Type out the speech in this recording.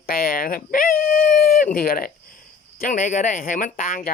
แต่เป็นที่ก็ได้ จังไดก็ได้ให้มันต่างจาก